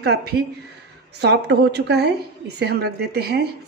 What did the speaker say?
काफ़ी सॉफ्ट हो चुका है। इसे हम रख देते हैं।